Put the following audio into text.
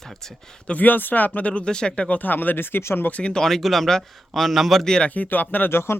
থাকছে। তো ভিউয়ার্সরা, আপনাদের উদ্দেশ্যে একটা কথা, আমাদের ডিসক্রিপশন বক্সে কিন্তু অনেকগুলো আমরা নাম্বার দিয়ে রাখি। তো আপনারা যখন